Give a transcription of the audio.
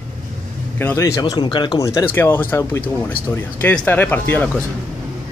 Que nosotros iniciamos con un canal comunitario, es que abajo está un poquito como la historia. Es que está repartida la cosa.